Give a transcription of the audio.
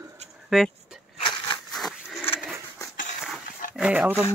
Vettä. Ei auta.